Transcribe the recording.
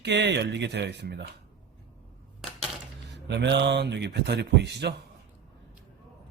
쉽게 열리게 되어 있습니다. 그러면 여기 배터리 보이시죠?